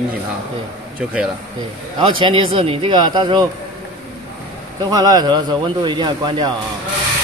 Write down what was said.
紧它，对，就可以了。对，然后前提是你这个到时候更换捞头的时候，温度一定要关掉啊。